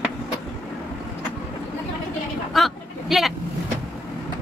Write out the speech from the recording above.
இல்ல.